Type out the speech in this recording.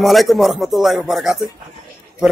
Assalamualaikum warahmatullahi wabarakatuh.